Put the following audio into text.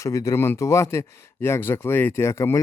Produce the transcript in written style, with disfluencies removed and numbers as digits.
Що відремонтувати, як заклеїти акумулятор.